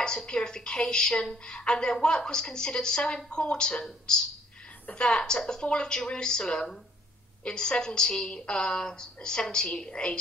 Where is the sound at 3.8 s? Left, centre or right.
Centre.